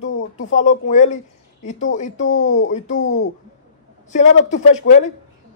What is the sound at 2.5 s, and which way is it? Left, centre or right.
Speech, left.